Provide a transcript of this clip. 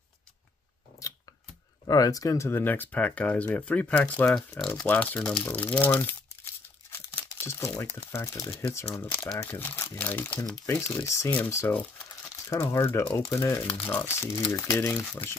All right, let's get into the next pack, guys. We have 3 packs left out of blaster number 1. Just don't like the fact that the hits are on the back of, yeah, you can basically see them, so it's kind of hard to open it and not see who you're getting unless you